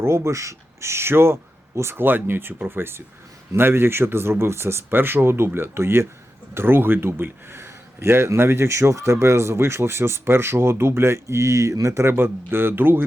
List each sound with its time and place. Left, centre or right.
0.0 s speech: right